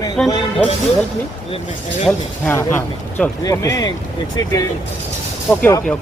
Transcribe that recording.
Help me, help me, help. হ্যাঁ, চল, ওকে। Exit. ওকে।